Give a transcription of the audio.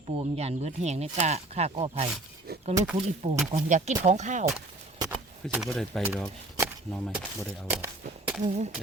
โปมย่านเบิดแห้งในกะค่าก่อไผ่ ก็เลยขุดอีโปมก่อน อยากกินของคาว คือสิบ่ได้ไปดอก หน่อไม้บ่ได้เอาดอก